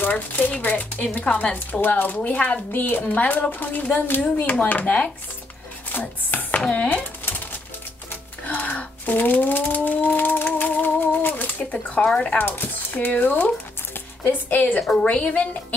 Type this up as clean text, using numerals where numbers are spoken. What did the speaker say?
Your favorite in the comments below. But we have the My Little Pony the Movie one next. Let's see. Ooh, let's get the card out too. This is Raven.